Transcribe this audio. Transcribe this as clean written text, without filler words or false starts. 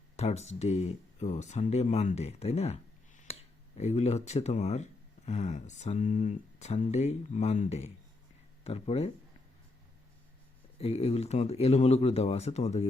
Thursday ও Sunday, Monday, তাই না? এগুলো হচ্ছে তোমার, হ্যাঁ, সানডে, মানডে। তারপরে এগুলো তোমাদের এলোমেলো করে দেওয়া আছে তোমাদের।